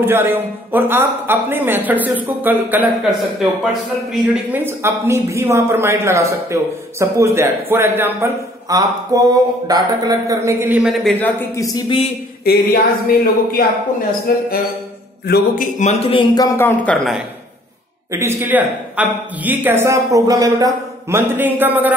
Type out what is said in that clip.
जा रहे हो और आप अपने मेथड से उसको कलेक्ट कर सकते हो। Personal periodic means अपनी भी वहां पर माइंड लगा सकते हो। Suppose that for example आपको डाटा कलेक्ट करने के लिए मैंने भेजा कि किसी भी एरियाज में लोगों की आपको नेशनल लोगों की monthly income count करना है। It is clear. अब ये कैसा प्रॉब्लम है बेटा, मंथली इनकम अगर